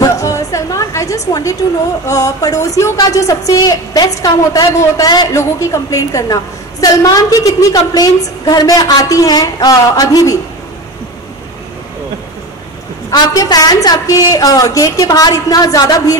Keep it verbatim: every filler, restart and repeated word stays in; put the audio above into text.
Salman, I just wanted to know, पड़ोसियों का जो सबसे बेस्ट काम होता है वो होता है लोगों की कंप्लेंट करना। सलमान की कितनी कंप्लेंट्स घर में आती हैं uh, अभी भी? आपके फैंस आपके गेट के बाहर इतना ज्यादा भीड़।